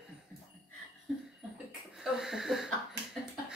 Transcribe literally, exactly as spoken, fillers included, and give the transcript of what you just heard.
Ketemuan.